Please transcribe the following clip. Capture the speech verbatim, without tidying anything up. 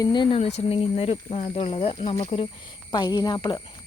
പിന്നെ എന്നാന്ന് വെച്ചിട്ടുണ്ടെങ്കിൽ ഇന്നൊരു ഇതുള്ളത് നമുക്കൊരു പൈനാപ്പിൾ.